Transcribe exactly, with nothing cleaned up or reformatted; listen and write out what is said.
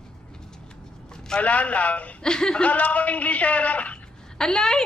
Wala lang. Akala ko Englishera. Ala,